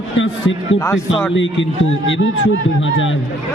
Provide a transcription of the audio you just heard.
Save করতে পারলেই কিন্তু এবছর 2000।